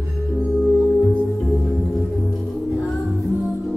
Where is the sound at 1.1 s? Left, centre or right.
Centre.